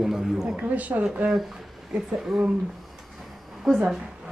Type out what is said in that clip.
Його. Так ви що, це, козак.